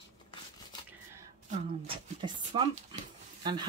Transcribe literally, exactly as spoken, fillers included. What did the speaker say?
And this one. And